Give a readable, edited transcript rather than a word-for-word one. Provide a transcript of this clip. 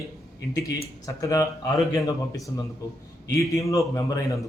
ఇంటికి చక్కగా ఆరోగ్యంగా పంపిస్తున్నందుకు, ఈ టీంలో ఒక మెంబర్ అయినందుకు.